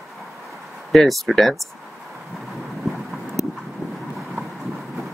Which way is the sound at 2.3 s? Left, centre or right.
Centre.